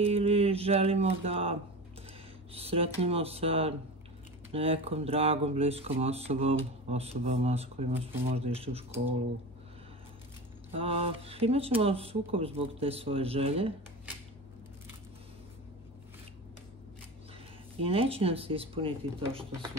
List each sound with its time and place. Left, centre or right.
0.0 s speech: centre
10.8 s speech: centre
17.7 s speech: centre